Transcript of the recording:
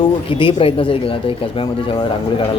कितीही प्रयत्न जरी केला तरी कसब्यामध्ये जेव्हा रांगोळी काढायला.